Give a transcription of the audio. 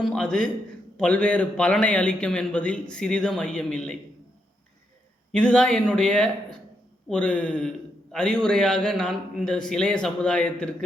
அது பல்வேறு பலனை அளிக்கும் என்பதில் சிறிதும் ஐயமில்லை. இதுதான் என்னுடைய ஒரு அறிவுரையாக நான் இந்த இளைய சமுதாயத்திற்கு.